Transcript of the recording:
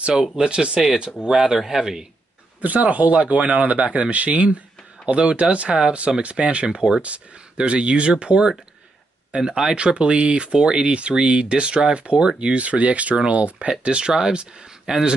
So let's just say it's rather heavy. There's not a whole lot going on on the back of the machine, although it does have some expansion ports. There's a user port, an IEEE 483 disk drive port used for the external PET disk drives, and there's